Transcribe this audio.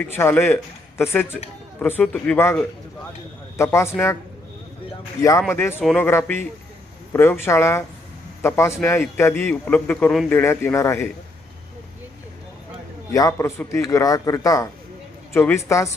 प्रतीक्षालय तसेच प्रसूत विभाग तपासण्या, यामध्ये सोनोग्राफी, प्रयोगशाळा तपासण्या इत्यादी उपलब्ध करून देण्यात येणार आहे. या प्रसूतीगृहाकरिता 24 तास.